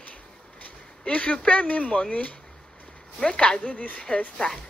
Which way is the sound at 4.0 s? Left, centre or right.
Left.